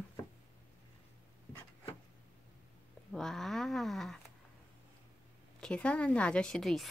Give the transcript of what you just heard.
와, 계산하는 아저씨도 있어.